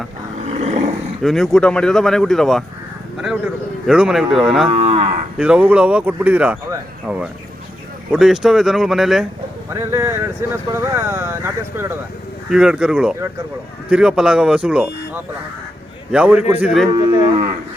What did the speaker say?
ಇವು ನೀವು ಕೂಟ ಮಾಡಿರೋದ, ಮನೆಗೆ ಹುಟ್ಟಿರವ? ಮನೆ ಹುಟ್ಟಿರೋದು. ಎರಡು ಮನೆಗೆ ಹುಟ್ಟಿರವೇನಾ? ಇದ್ರ ಅವುಗಳು ಅವ ಕೊಟ್ಬಿಟ್ಟಿದ್ದೀರಾ? ಅವೇ. ಅವ. ಒಟ್ಟು ಎಷ್ಟವೆ ದನಗಳು ಮನೆಯಲ್ಲಿ? ಮನೆಯಲ್ಲಿ ಎರಡು ಸೀಮೆ ಹಸ್ಗಳವೆ, ನಾಟಿ ಹಸ್ಗಳು ಎರಡವೆ. ಇವೆರಡು ಕರುಗಳು? ಎರಡು ಕರುಗಳು. ತಿರ್ಗಾ ಪಲಾಗ ಹಸುಗಳು? ಹಾಂ, ಫಲ. ಯಾವ ಊರಿಗೆ ಕೊಡ್ಸಿದ್ರಿ?